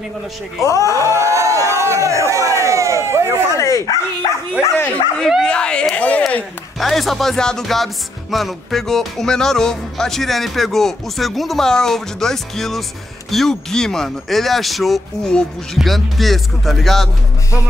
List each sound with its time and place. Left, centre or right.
0.7 s speech: left
1.0 s a sound: right
3.5 s dog: left
4.8 s speech: centre
6.8 s speech: centre